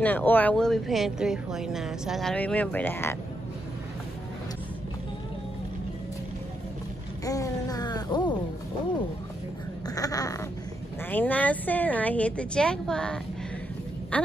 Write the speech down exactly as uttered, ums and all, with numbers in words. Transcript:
Or I will be paying three forty-nine, so I gotta remember that. And, uh, ooh, ooh. ninety-nine cents, I hit the jackpot. I